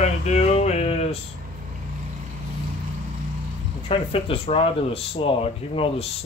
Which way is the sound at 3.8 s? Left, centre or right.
Left.